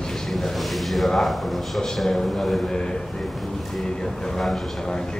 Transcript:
Sindaco che girerà, poi non so se uno dei punti di atterraggio sarà anche